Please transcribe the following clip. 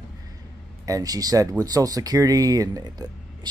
And she said with Social Security, and